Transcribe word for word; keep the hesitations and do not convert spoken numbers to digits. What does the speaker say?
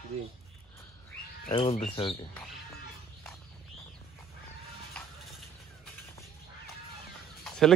জি। আমি বলতেছি আর কি। ছেলে।